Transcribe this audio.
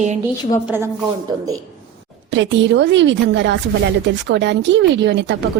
చేయండి, శుభప్రదంగా ఉంటుంది. ప్రతిరోజు ఈ విధంగా రాశి ఫలాలు తెలుసుకోవడానికి వీడియోని తప్పకుండా.